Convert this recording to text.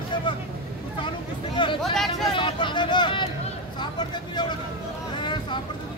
तू चालू कुस्ती कर. सापडते बघ. सापडते तू एवढं. सापडते तू.